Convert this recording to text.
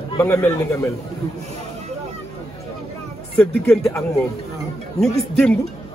Ba nga mel ni nga mel, sa diggante ak moom, ñu gis démb.